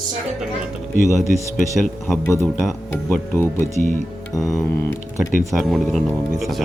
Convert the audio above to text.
Ugadi special ಹಬ್ಬದ ಊಟ, ಒಬ್ಬಟ್ಟು, ಬಜ್ಜಿ, ಕಟ್ಟಿನ ಸಾರು ಮಾಡಿದ್ರು ನಮ್ಮ ಮಮ್ಮಿ.